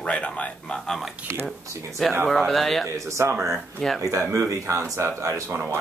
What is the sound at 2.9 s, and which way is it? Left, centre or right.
Speech, right.